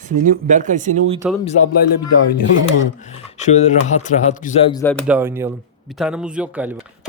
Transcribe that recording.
Berkay, seni uyutalım, biz ablayla bir daha oynayalım bunu. Şöyle rahat rahat güzel güzel bir daha oynayalım. Bir tane muz yok galiba.